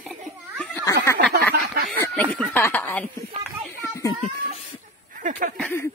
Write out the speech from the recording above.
Nagpaan.